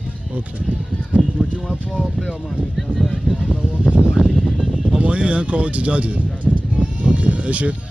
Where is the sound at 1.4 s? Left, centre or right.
Left.